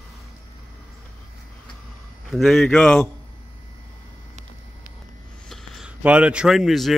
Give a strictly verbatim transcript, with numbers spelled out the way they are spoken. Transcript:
And there you go. By the train museum.